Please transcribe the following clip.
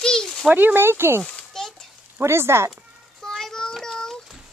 What are you making? What is that?